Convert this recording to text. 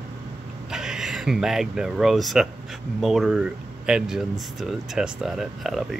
Magnarosa motor engines to test on it. That'll be